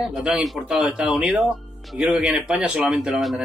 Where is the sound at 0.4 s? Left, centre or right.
Centre.